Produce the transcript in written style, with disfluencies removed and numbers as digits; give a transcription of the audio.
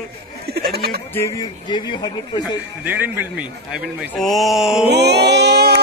And you gave you 100%. They didn't build me. I built myself. Oh.